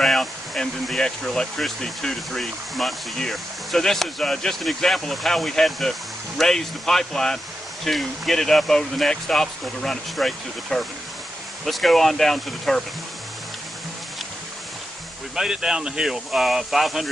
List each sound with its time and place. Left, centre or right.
0.0 s speech: centre
15.3 s speech: centre